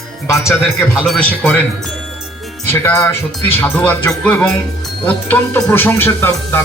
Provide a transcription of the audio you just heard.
বাচ্চাদেরকে ভালোবেসে করেন, সেটা সত্যি সাধুবাদযোগ্য এবং অত্যন্ত প্রশংসার।